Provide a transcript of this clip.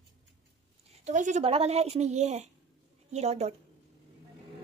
तो गाइस ये जो बड़ा वाला है इसमें ये है, ये डॉट डॉट।